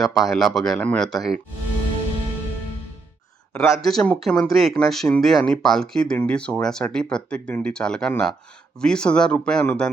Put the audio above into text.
पाहायला बघायला मिळत आहे. राज्याचे मुख्यमंत्री एकनाथ शिंदे यांनी पालखी दिंडी सोहळ्यासाठी प्रत्येक दिंडी चालकांना 20,000 रुपये अनुदान.